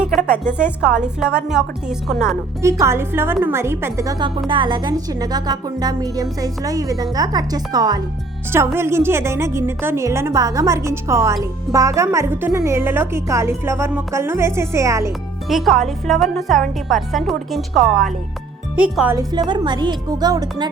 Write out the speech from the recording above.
ఇక్కడ పెద్ద సైజ్ కాలీఫ్లవర్ని ఒకటి తీసుకున్నాను. ఈ కాలీఫ్లవర్ను మరీ పెద్దగా కాకుండా అలాగని చిన్నగా కాకుండా మీడియం సైజులో ఈ విధంగా కట్ చేసుకోవాలి. స్టవ్ వెలిగించి ఏదైనా గిన్నెతో నీళ్లను బాగా మరిగించుకోవాలి. బాగా మరుగుతున్న నీళ్లలోకి కాలీఫ్లవర్ ముక్కలను వేసేసేయాలి. ఈ కాలీఫ్లవర్ను 70% ఉడికించుకోవాలి. ఈ కాలీఫ్లవర్ మరీ ఎక్కువగా.